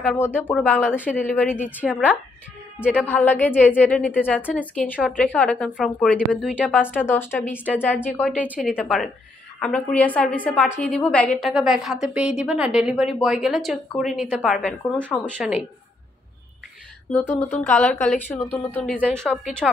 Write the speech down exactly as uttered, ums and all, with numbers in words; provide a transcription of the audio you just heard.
টাকার মধ্যে পুরো বাংলাদেশে ডেলিভারি দিচ্ছি আমরা। যেটা ভাল লাগে, যে যেটা নিতে চাচ্ছেন স্ক্রিনশট রেখে অর্ডার কনফার্ম করে দিবেন। দুইটা, পাঁচটা, দশটা, বিশটা, যার যে কয়টা ইচ্ছে নিতে পারেন। আমরা কুরিয়ার সার্ভিসে পাঠিয়ে দিব। ব্যাগের টাকা ব্যাগ হাতে পেয়ে দিবেন, আর ডেলিভারি বয় গেলে চেক করে নিতে পারবেন, কোনো সমস্যা নেই। নতুন নতুন কালার কালেকশন, নতুন নতুন ডিজাইন সব কিছু।